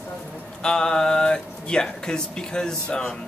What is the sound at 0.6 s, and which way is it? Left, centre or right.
Speech, centre.